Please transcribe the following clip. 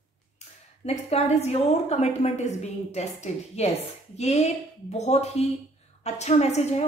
Next card is your commitment is being tested. Yes, ये बहुत ही अच्छा मैसेज है।